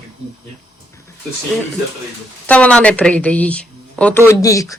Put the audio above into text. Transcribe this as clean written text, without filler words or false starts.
Кухня. То ще Юся прийде. Та вона не прийде їй. Ото одній.